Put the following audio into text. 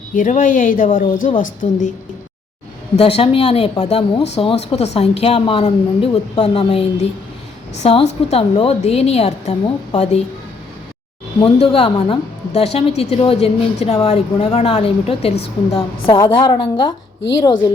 25వ రోజు వస్తుంది. దశమి అనే పదము సంస్కృత సంఖ్యామానం నుండి ఉత్పన్నమైంది. సంస్కృతంలో దీని అర్థము 10. ముందుగా మనం దశమి తిథిలో జన్మించిన వారి గుణగణాలేమిటో తెలుసుకుందాం. సాధారణంగా ఈ రోజుల్లో.